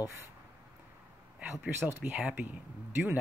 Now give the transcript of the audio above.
Help yourself to be happy. Do